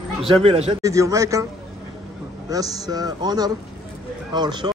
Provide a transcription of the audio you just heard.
جميلة جدا. Video maker, that's owner our shop.